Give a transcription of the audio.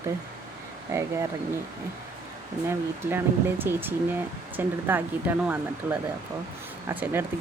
വേഗം ഇറങ്ങി. പിന്നെ വീട്ടിലാണെങ്കിൽ ചേച്ചീനെ അച്ഛന്റെ അടുത്ത് ആക്കിയിട്ടാണ് വന്നിട്ടുള്ളത്. അപ്പോൾ അച്ഛന്റെ അടുത്തേക്ക്.